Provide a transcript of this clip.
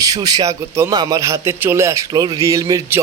সুস্বাগতম। আমার হাতে চলে আসলো রিয়েলমির।